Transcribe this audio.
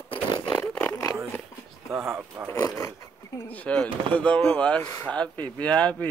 Stop. Chill. Don't relax. Happy. Be happy.